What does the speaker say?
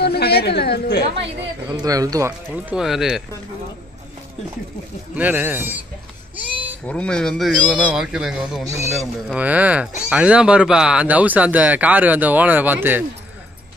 உளுத்துவான் உளுத்துவான் உளுத்துவான். யாரு என்னடா பொறுமை வந்து இல்லைன்னா வாழ்க்கையில இங்க வந்து ஒண்ணும் முன்னேற முடியாது. அவன் அதுதான் பாருப்பா, அந்த ஹவுஸ் அந்த காரு அந்த ஓனரை பார்த்து.